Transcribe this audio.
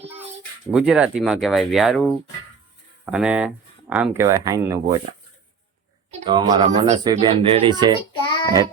ગુજરાતીમાં કહેવાય વ્યારું અને આમ કહેવાય હાઈનનું ભોજન. તો અમારા મનસ્વી બેન રેડી છે.